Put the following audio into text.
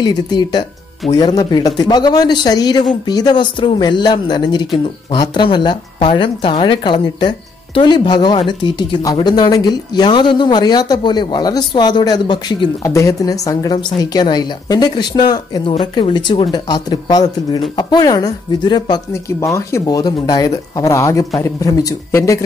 ഇരുത്തിയിട്ട് ഉയർന്ന പീഠത്തിൽ ഭഗവാന്റെ ശരീരവും പീതവസ്ത്രവും എല്ലാം നനഞ്ഞിരിക്കുന്നു. മാത്രമല്ല, പഴം താഴെ കളഞ്ഞിട്ട് തൊലി ഭഗവാന് തീറ്റിക്കുന്നു. അവിടുന്നാണെങ്കിൽ യാതൊന്നും അറിയാത്ത പോലെ വളരെ സ്വാദോടെ അത് ഭക്ഷിക്കുന്നു. അദ്ദേഹത്തിന് സങ്കടം സഹിക്കാനായില്ല. എന്റെ കൃഷ്ണ എന്ന് ഉറക്കെ വിളിച്ചുകൊണ്ട് ആ തൃപ്പാദത്തിൽ വീണു. അപ്പോഴാണ് വിദുര പത്നിക്ക് ബാഹ്യബോധമുണ്ടായത്. അവർ ആകെ പരിഭ്രമിച്ചു. എന്റെ